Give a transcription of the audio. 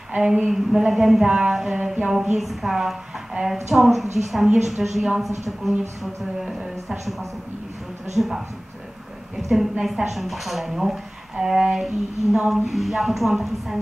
Legenda białowieska, wciąż gdzieś tam jeszcze żyjąca, szczególnie wśród starszych osób i wśród żywa, w tym najstarszym pokoleniu. I no, ja poczułam taki